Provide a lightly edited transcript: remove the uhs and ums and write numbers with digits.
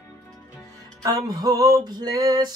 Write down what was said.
I'm hopeless.